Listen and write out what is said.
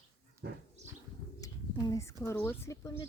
Низькорослі помідори.